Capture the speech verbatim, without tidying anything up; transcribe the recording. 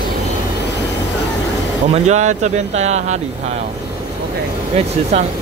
我们就在这边带他离开哦。 OK。因为池上。